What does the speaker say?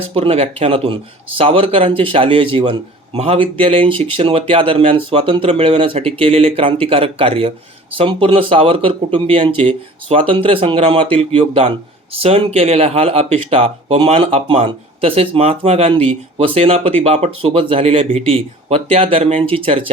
पूर्ण व्याख्यानातून सावरकरांचे शालेय जीवन, महाविद्यालयीन शिक्षण व त्या दरम्यान स्वातंत्र्य मिळवण्यासाठी केलेले क्रांतिकारक कार्य, संपूर्ण सावरकर कुटुंबियांचे स्वातंत्र्य संग्रामातील योगदान, सहन केलेल्या हाल अपेष्टा व मान अपमान, तसेच महात्मा गांधी व सेनापती बापट सोबत झालेल्या भेटी व त्या दरम्यानची चर्चा.